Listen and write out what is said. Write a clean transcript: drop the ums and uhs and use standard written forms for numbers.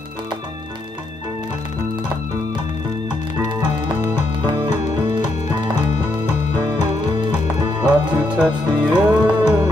Not to touch the earth.